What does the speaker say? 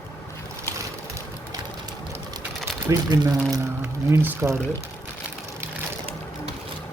3 pin mains card.